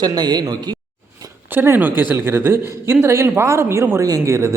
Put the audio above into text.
சென்னையை நோக்கி செல்கிறது. இந்த ரயில் வாரம் இருமுறை இயங்குகிறது.